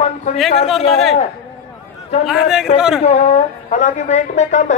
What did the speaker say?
एक और ला दे, जो है हालांकि वेट में कम है।